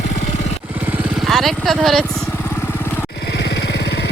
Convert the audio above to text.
আরেকটা ধরেছি।